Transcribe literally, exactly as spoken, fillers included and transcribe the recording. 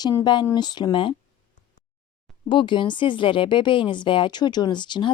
Ben Müslüme. Bugün sizlere bebeğiniz veya çocuğunuz için